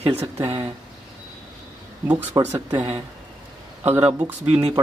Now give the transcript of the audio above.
खेल सकते हैं, बुक्स पढ़ सकते हैं। अगर आप बुक्स भी नहीं पढ़।